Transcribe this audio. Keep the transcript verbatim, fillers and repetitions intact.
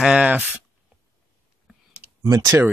Half material.